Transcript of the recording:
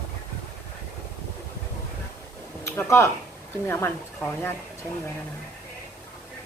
แล้วก็กินเนื้อมันขออนุญาตใช้เนื้อนะคะ